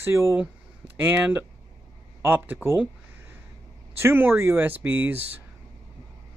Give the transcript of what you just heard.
And optical, two more USBs.